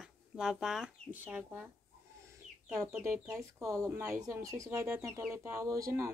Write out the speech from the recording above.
Lavar, enxaguar, pra ela poder ir pra escola. Mas eu não sei se vai dar tempo ela ir pra aula hoje não.